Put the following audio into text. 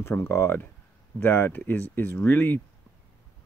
From God that is really